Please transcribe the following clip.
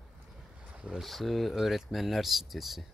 Burası öğretmenler sitesi.